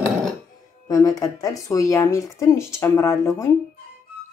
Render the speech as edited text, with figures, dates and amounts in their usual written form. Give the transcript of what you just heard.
በመቀጠል soya milk ትንሽ ጨምራለሁኝ።